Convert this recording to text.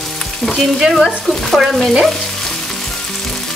Ginger was cooked for a minute.